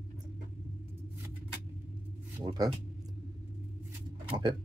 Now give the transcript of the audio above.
Wooper. Hoppip.